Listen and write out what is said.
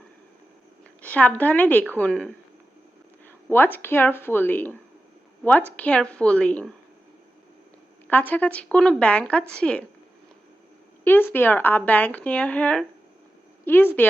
সাবধানে দেখুন। Watch carefully. Watch carefully. কাছাকাছি কোনো ব্যাংক আছে? Is there a bank near here? Is there